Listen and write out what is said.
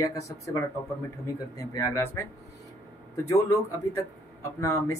का सबसे बड़ा टॉपर मीट हम ही करते हैं प्रयागराज में। तो जो लोग अभी तक अपना मिस